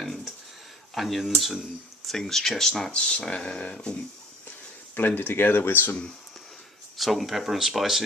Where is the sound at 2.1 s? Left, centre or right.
Centre.